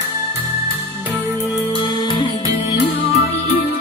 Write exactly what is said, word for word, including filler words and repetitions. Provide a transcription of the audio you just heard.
Đừng, đừng nói yêu.